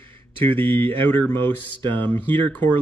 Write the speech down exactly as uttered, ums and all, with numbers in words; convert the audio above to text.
to the outermost um, heater core.